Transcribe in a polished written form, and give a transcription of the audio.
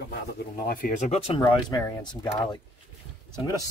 Got my other little knife here. So I've got some rosemary and some garlic. So I'm going to